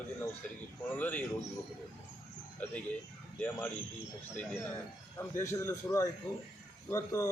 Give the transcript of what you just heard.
ನಾವು ಸರಿಗೆ ಇಟ್ಕೊಳ್ಳೋದ್ರೆ ಈ ರೋಗಿಗಳು ಬರೋದು. ಅದಕ್ಕೆ ದಯಮಾಡಿ ಇಲ್ಲಿ ಮುಗಿಸ್ತಾ ಇದ್ದೇನೆ ನಾನು. ನಮ್ಮ ದೇಶದಲ್ಲಿ ಶುರು ಆಯಿತು ಇವತ್ತು.